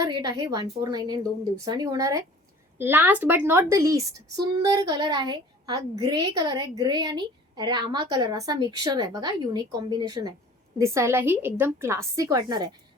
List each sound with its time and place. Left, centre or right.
0.0 s a woman's voice: centre